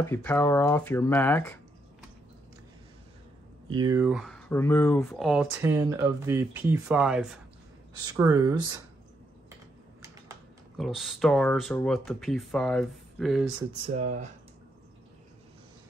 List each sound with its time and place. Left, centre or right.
0.0 s speech: centre
3.7 s speech: centre
10.8 s speech: centre
13.6 s speech: centre